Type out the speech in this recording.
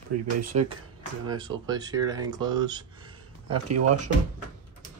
Pretty basic. Got a nice little place here to hang clothes after you wash them.